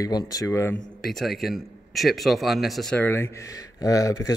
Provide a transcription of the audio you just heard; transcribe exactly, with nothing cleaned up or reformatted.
Want to um, be taking chips off unnecessarily uh, because.